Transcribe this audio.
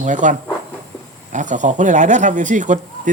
หวยก่อน ก็ขอบคุณหลายๆ เด้อครับ เอฟซี กดติด